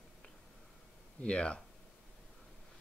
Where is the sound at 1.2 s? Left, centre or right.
Left.